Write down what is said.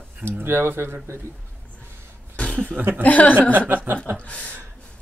Do you have a favorite berry?